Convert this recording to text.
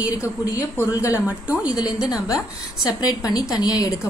இருக்கக்கூடிய பொருள்களை மட்டும் இதுலேருந்து நம்ம செப்பரேட் பண்ணி தனியாக எடுக்க.